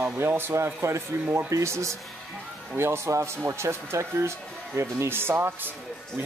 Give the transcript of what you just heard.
We also have quite a few more pieces. We also have some more chest protectors. We have the knee socks. We